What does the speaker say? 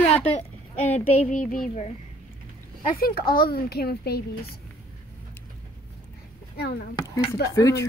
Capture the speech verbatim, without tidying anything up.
Rabbit and a baby beaver. I think all of them came with babies. I don't know. But, Here's a food um,